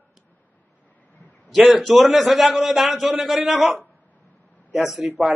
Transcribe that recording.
જે ચોરને સજા કરો દાણ ચોરને કરી નાખો. ત્યાં શ્રીપાળ.